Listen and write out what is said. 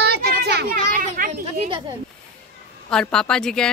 और पापा जी के।